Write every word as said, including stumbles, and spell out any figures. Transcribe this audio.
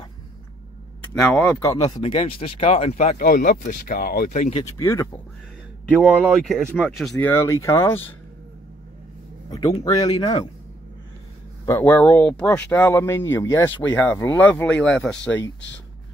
Now, I've got nothing against this car. In fact, I love this car. I think it's beautiful. Do I like it as much as the early cars? I don't really know. But we're all brushed aluminium. Yes, we have lovely leather seats.